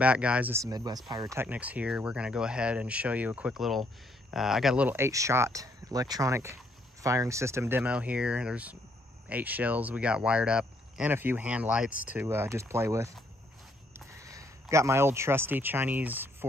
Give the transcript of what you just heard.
Back, guys, this is Midwest Pyrotechnics here. We're gonna go ahead and show you a quick little, I got a little 8-shot electronic firing system demo here. There's 8 shells we got wired up and a few hand lights to just play with. Got my old trusty Chinese